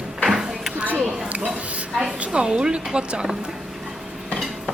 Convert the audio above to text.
후추가 어울릴 것 같지 않은데?